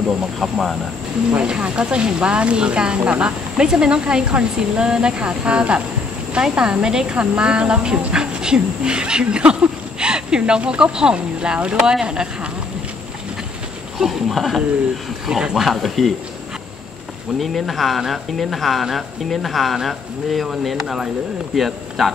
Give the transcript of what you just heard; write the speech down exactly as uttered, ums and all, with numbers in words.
โดนบังคับมานะ นี่นะคะก็จะเห็นว่ามีการแบบว่าไม่จำเป็นต้องใช้คอนซีลเลอร์นะคะ ถ้าแบบใต้ตาไม่ได้คล้ำมากแล้วผิวผิวผิวน้อง ผิวน้องเขาก็ผ่องอยู่แล้วด้วยอะนะคะ ของมาก ของมากเลยพี่ วันนี้เน้นฮานะนี่เน้นฮานะนี่เน้นฮานะ ไม่ได้ว่าเน้นอะไรเลยเปียจัด